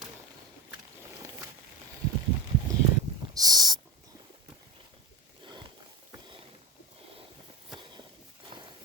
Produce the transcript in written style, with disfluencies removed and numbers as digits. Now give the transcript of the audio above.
Shh.